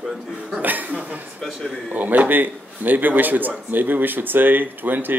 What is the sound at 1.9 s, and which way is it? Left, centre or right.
Speech, right.